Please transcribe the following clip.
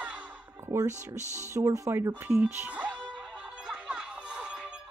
Of course, there's Sword Fighter Peach.